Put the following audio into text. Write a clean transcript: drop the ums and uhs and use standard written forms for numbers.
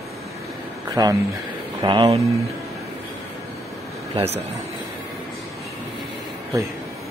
Crowne Plaza. Wih.